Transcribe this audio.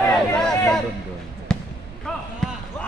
Don.